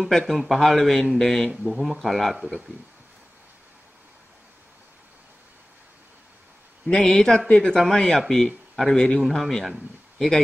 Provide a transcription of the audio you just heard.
පැතුම් පහළ වෙන්නේ බොහොම කලාතුරකින්. දැන් ඒ තත්ත්වයට තමයි අපි අර වෙරි වුණාම යන්නේ. ඒකයි.